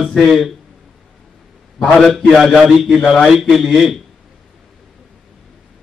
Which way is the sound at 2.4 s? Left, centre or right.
Centre.